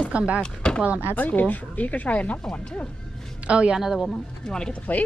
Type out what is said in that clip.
Come back while I'm at school. You could try another one too. Oh yeah, another Walmart. You want to get the plate?